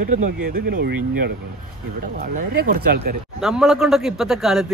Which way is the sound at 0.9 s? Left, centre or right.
Right.